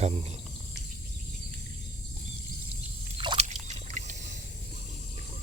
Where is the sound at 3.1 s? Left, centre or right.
Right.